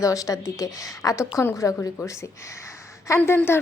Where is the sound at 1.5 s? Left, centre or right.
Left.